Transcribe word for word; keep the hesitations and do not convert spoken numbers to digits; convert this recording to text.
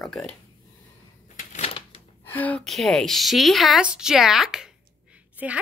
Real good. Okay, she has Jack. Say hi.